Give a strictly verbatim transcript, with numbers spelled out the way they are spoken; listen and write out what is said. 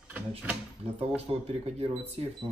Значит, для того, чтобы перекодировать сейф,